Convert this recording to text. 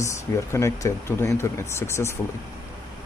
We are connected to the internet successfully.